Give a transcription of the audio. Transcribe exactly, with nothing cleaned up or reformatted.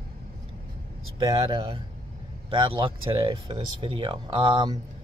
It's bad, uh, bad luck today for this video. Um,